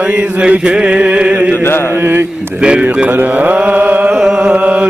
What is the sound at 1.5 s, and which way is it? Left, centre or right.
Music, left.